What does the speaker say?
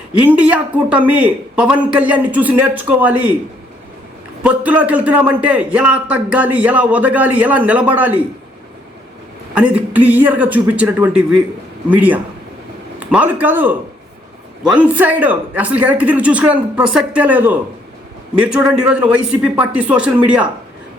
India కూటమి పవన్ కళ్యాణ్ని చూసి నేర్చుకోవాలి. పొత్తులోకి వెళ్తున్నామంటే ఎలా తగ్గాలి, ఎలా ఒదగాలి, ఎలా నిలబడాలి అనేది క్లియర్గా చూపించినటువంటి మీడియా. మామూలు కాదు, వన్ సైడ్ అసలు వెనక్కి తిరిగి చూసుకోవడానికి ప్రసక్తే లేదు. మీరు చూడండి, ఈ రోజున YCP party social media.